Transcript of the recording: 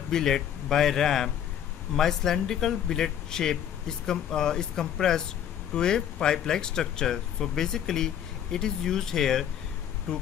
Billet by ram, my cylindrical billet shape is compressed to a pipe-like structure. So basically it is used here to